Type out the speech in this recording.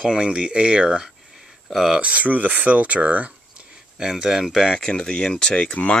Pulling the air through the filter and then back into the intake.